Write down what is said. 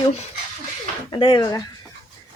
आता हे बघा.